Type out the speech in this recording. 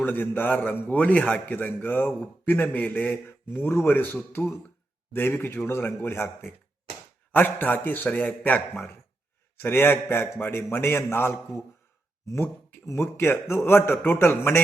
ಚೂರ್ಣದಿಂದ ರಂಗೋಲಿ ಹಾಕಿದಂಗೆ ಉಪ್ಪಿನ ಮೇಲೆ 3.5 ಸುತ್ತು ದೈವಿಕ ಚೂರ್ಣದ ರಂಗೋಲಿ ಹಾಕಬೇಕು. ಅಷ್ಟು ಹಾಕಿ ಸರಿಯಾಗಿ ಪ್ಯಾಕ್ ಮಾಡಿರಿ. ಸರಿಯಾಗಿ ಪ್ಯಾಕ್ ಮಾಡಿ ಮನೆಯ ನಾಲ್ಕು ಮುಖ್ಯ ಮುಖ್ಯ ಒಟ್ಟು ಟೋಟಲ್ ಮನೆ.